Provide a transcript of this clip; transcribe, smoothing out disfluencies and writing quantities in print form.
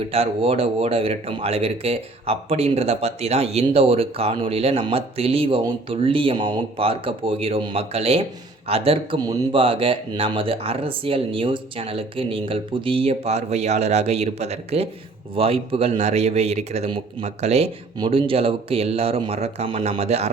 விட்டார் ஓட ஓட விரட்டும் அளவிற்கு அப்படின்றத பற்றி தான் இந்த ஒரு காணொலியில் நம்ம தெளிவாகவும் துல்லியமாகவும் பார்க்க போகிறோம் மக்களே. அதற்கு முன்பாக நமது அரசியல் நியூஸ் சேனலுக்கு நீங்கள் புதிய பார்வையாளராக இருப்பதற்கு வாய்ப்புகள் நிறையவே இருக்கிறது மக்களே. முடிஞ்ச அளவுக்கு எல்லாரும் மறக்காமல் நமது